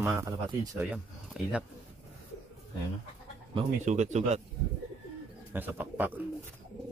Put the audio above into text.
Mga kalapatid, so yan, ilap. Ayun. Oh, may sugat-sugat. Nasa pakpak.